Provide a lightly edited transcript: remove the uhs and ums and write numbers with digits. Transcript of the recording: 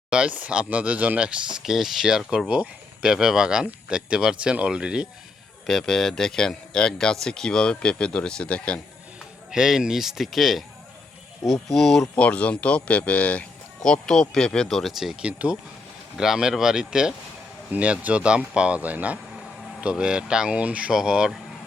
Guys, আপনাদের জন্য আজকে শেয়ার করব পেঁপে বাগান। দেখতে পাচ্ছেন অলরেডি পেঁপে, দেখেন এক গাছে কিভাবে পেঁপে ধরেছে। দেখেন হেই নিচ থেকে উপর পর্যন্ত পেঁপে, কত পেঁপে ধরেছে। কিন্তু গ্রামের বাড়িতে ন্যায্য দাম পাওয়া যায় না, তবে টাউন শহর।